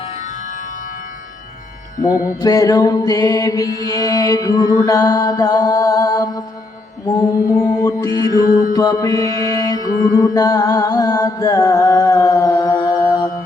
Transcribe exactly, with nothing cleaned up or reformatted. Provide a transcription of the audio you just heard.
முப்பெரும் தேவியே குருநாதா, மும்மூர்த்தி ரூபமே குருநாதா.